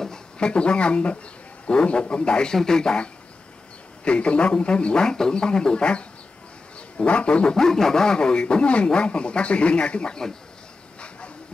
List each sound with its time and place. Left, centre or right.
0.4 s speech: left
4.0 s speech: left
5.0 s speech: centre
7.1 s dog: left
7.5 s speech: centre